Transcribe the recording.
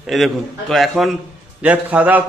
এই দেখুন, তো এখন যাই খাওয়া দাওয়া।